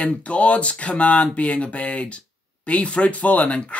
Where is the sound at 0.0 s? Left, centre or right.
Left.